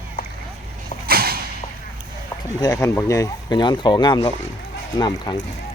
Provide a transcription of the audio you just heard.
คันแท้คันบักใหญ่ ก็ย้อนข้าวงามแล้ว น้ำขัง